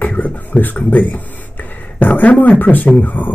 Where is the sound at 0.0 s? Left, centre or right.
Left.